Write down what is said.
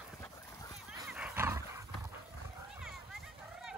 (no speech)